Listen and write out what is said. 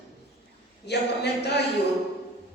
Я пам'ятаю.